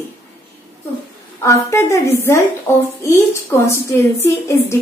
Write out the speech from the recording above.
So, after the result of each constituency is